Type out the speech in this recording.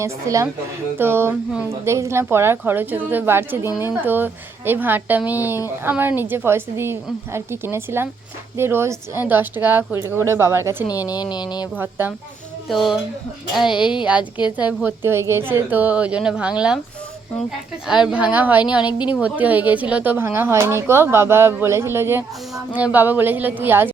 এসেছিলাম। তো দেখেছিলাম পড়ার খরচ তো বাড়ছে দিন দিন। তো এই ভাঁড়টা আমি আমার নিজে পয়সা দিয়ে আর কি কিনেছিলাম। দিয়ে রোজ 10 টাকা 20 টাকা করে বাবার কাছে নিয়ে নিয়ে নিয়ে নিয়ে ভরতাম। তো এই আজকে তাই ভর্তি হয়ে গিয়েছে, তো ওই জন্য ভাঙলাম। আর ভাঙা হয়নি, অনেক দিনই ভর্তি হয়ে গিয়েছিলো, তো ভাঙা হয়নি কো। বাবা বলেছিল তুই আস।